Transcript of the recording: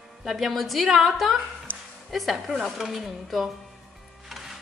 L'abbiamo girata e sempre un altro minuto.